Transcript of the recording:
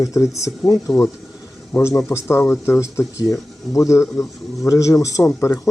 30 секунд. От, можна поставити ось такі. Буде в режим сон переходити.